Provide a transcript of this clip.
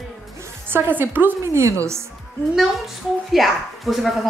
Só que assim, pros meninos não desconfiar, você vai fazer